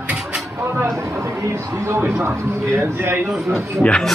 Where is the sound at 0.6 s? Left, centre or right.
Right.